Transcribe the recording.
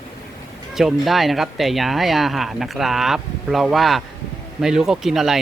ชมได้นะครับ แต่อย่าให้อาหารนะครับ เพราะว่า ไม่รู้เขากินอะไร